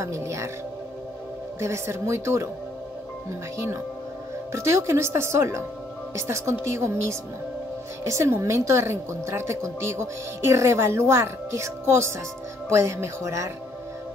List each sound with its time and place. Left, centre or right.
0.0 s a woman's voice: right
1.6 s a woman's voice: right
3.5 s a woman's voice: right